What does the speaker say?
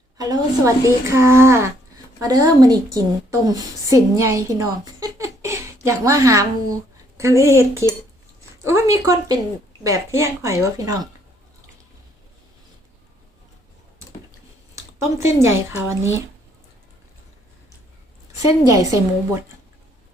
ฮัลโหล สวัสดีค่ะ มาเด้อ มื้อนี้กินต้มเส้นใหญ่พี่น้อง อยากมาหาหมู่ก็เลยเฮ็ดคลิป โอ้ย มีคนเป็นแบบเที่ยงข่อยวะพี่น้อง ต้มเส้นใหญ่ค่ะวันนี้ เส้นใหญ่ใส่หมูบด